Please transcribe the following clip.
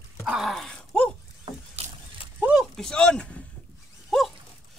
Ah! Woo! Woo! Fish on! Woo!